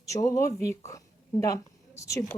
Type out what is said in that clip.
Чоловік. Да. З чим?